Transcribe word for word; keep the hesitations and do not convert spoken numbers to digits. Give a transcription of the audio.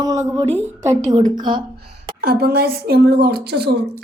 മുളക് പൊടി തട്ടി കൊടുക്കുക. അപ്പം ഗൈസ്, നമ്മൾ കുറച്ച് സുർക്ക.